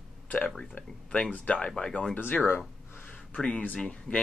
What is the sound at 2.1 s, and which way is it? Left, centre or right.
Speech, left.